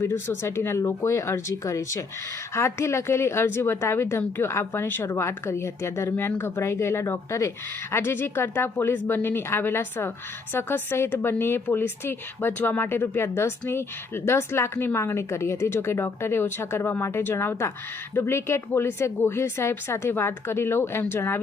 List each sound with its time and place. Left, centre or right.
0.0 s a woman's voice: left